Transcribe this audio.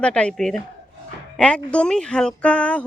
টাইপের, একদমই হালকা।